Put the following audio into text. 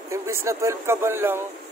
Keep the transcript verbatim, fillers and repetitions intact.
Imbis na twelve kaban lang,